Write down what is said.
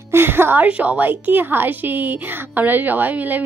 আর সবাই কি হাসি, আমরা সবাই মিলে।